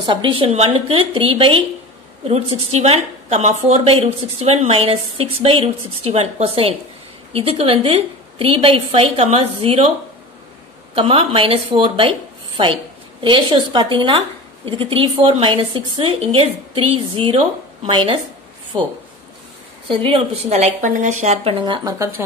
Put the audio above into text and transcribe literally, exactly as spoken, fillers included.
Subdivision ஒன்னுக்கு three by root sixty one comma four by root sixty one minus six by root sixty one cosine. இதுக்கு வந்து three by five comma zero comma minus four by five. Ratios பார்த்தீங்கன்னா இதுக்கு three four minus six, இங்கே three zero minus four. So இந்த video உங்களுக்கு பிடிச்சிருந்தா like பண்ணுங்க, share பண்ணுங்க, மறக்காம.